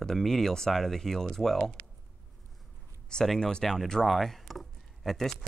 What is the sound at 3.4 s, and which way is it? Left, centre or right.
Speech, centre.